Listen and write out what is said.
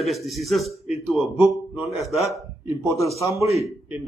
Diseases into a book known as the Important Summary in